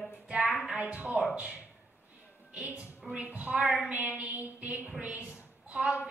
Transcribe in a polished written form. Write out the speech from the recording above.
than I thought. It required many degrees.